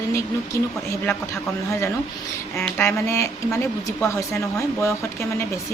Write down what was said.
ছোৱালীজনীকনো কিনো সেইবিলাক কথা ক'ম, নহয় জানো? তাই মানে ইমানেই বুজি পোৱা হৈছে নহয়, বয়সতকৈ মানে বেছি।